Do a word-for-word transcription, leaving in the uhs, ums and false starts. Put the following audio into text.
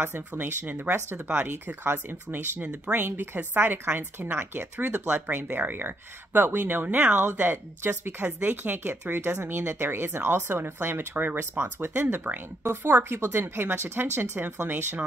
Inflammation in the rest of the body could cause inflammation in the brain because cytokines cannot get through the blood-brain barrier. But we know now that just because they can't get through doesn't mean that there isn't also an inflammatory response within the brain. Before, people didn't pay much attention to inflammation on